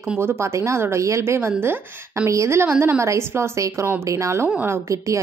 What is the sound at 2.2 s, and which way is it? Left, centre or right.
A woman's voice, right.